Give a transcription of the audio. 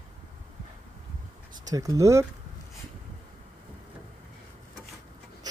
Let's take a look.